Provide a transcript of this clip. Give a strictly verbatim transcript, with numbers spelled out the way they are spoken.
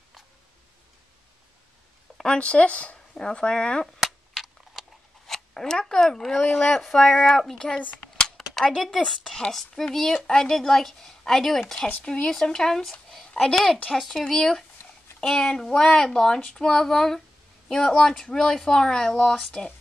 Launch this, and I'll fire out. I'm not gonna really let it fire out because I did this test review. I did like, I do a test review sometimes. I did a test review, and when I launched one of them, you know, it launched really far and I lost it.